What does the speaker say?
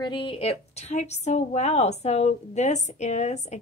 Pretty. It types so well. So this is a